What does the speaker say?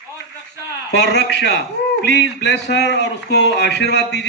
For Raksha. Please bless her और उसको आशीर्वाद दीजिए।